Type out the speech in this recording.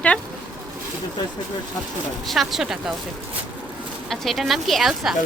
এটার প্রাইস থাকবে 700 টাকা। 700 টাকা, ওকে। আচ্ছা, এটার নাম কি এলসা?